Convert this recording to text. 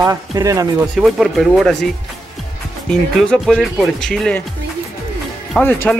Ah, miren amigos, si voy por Perú ahora sí. Incluso puedo ir por Chile. Vamos a echarle.